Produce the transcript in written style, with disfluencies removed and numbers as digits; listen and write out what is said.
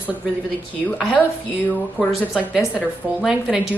Look really, really cute. I have a few quarter zips like this that are full length, and I do